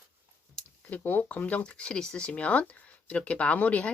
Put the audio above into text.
그리고 검정색 실 있으시면 이렇게 마무리할